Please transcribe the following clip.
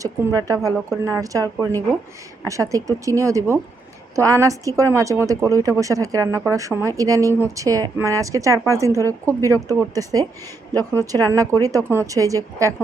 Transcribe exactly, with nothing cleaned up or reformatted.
কুমড়াটা ভালো করে নাড়াচাড়া করে নিব, আর সাথে একটু চিনিও দিব। তো আনাজ কী করে মাঝে মধ্যে কলইটা বসে থাকে রান্না করার সময়। ইদানিং হচ্ছে মানে আজকে চার পাঁচ দিন ধরে খুব বিরক্ত করতেছে, যখন হচ্ছে রান্না করি তখন হচ্ছে এই যে এখন।